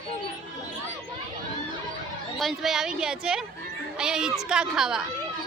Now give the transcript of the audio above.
પંચભાઈ આવી ગયા છે અહીંયા હિંચકા ખાવા.